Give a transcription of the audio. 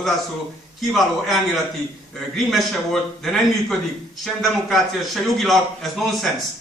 Hozzászóló, kiváló elméleti Grimm-mese volt, de nem működik, sem demokrácia, se jogilag, ez nonsens.